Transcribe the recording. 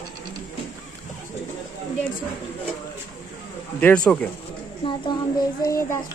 150। 150 के? ना तो हम बेच ये 10।